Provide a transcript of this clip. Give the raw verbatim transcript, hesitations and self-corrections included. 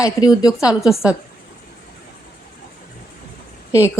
काहीतरी उद्योग चालूच असतात. हे.